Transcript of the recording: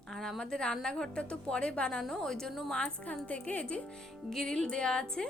আর আমাদের রান্নাঘরটা তো পরে বানানো, ওই জন্য মাঝখান থেকে এই যে গ্রিল দেওয়া আছে।